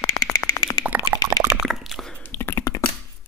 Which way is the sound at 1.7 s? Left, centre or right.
Centre.